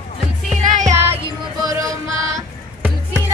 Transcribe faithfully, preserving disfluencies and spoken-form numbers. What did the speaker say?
Lutina yagi muboroma. Lutina.